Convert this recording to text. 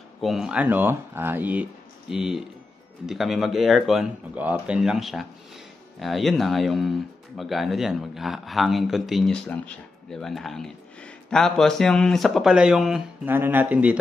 Kung ano, hindi kami mag-aircon, mag-open lang siya. Yun na nga yung mag-ano diyan, maghangin continuous lang siya, 'di ba, na hangin. Tapos yung isa pa pala yung ano natin dito.